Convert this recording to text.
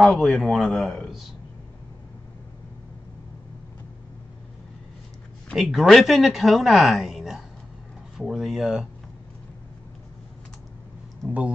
Probably in one of those. A Griffin Conine for the Blue.